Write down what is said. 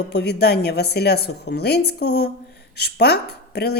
Оповідання Василя Сухомлинського «Шпак.